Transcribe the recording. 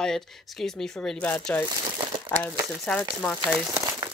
Excuse me for really bad jokes. Some salad tomatoes.